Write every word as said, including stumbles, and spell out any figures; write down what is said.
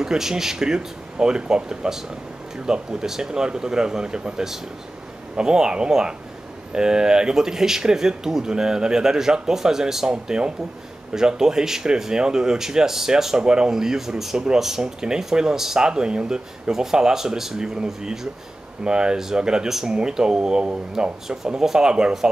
Do que eu tinha escrito, ó o helicóptero passando. Filho da puta, é sempre na hora que eu tô gravando que acontece isso. Mas vamos lá, vamos lá. É, eu vou ter que reescrever tudo, né? Na verdade, eu já tô fazendo isso há um tempo. Eu já tô reescrevendo. Eu tive acesso agora a um livro sobre o assunto que nem foi lançado ainda. Eu vou falar sobre esse livro no vídeo. Mas eu agradeço muito ao... ao... Não, se eu não vou falar agora, vou falar.